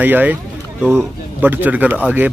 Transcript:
आए तो बढ़ चढ़कर आगे।